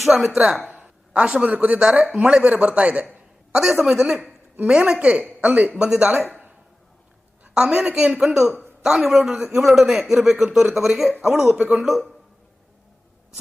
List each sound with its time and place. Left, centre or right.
0.0 s speech: centre
3.6 s a woman's voice: centre
7.5 s a woman's voice: centre